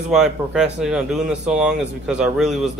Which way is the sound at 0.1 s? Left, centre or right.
Centre.